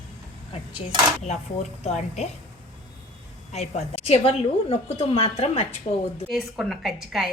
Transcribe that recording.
Cut చేసి ఇలా ఫోర్క్తో అంటే అయిపోద్ది. చివర్లు నొక్కుతూ మాత్రం మర్చిపోవద్దు. చేసుకున్న కజ్జికాయ.